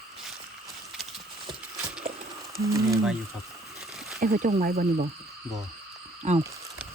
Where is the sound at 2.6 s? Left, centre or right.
Centre.